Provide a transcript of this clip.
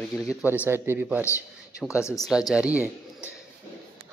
गिलगित वाली साइड पे भी बारिशों का सिलसिला जारी है।